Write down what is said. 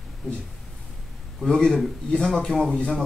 그지? 여기도 이 삼각형하고 이 삼각형.